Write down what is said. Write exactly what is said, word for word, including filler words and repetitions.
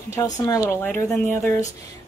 You can tell some are a little lighter than the others.